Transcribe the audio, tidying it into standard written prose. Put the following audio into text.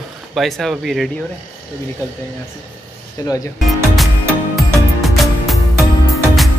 भाई साहब अभी रेडी हो रहे हैं, तो अभी निकलते हैं यहाँ से। चलो आ जाओ।